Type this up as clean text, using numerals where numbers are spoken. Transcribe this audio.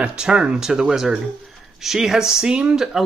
Turned to the wizard. She has seemed a